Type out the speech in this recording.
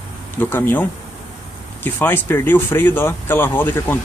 Do caminhão, que faz perder o freio daquela roda que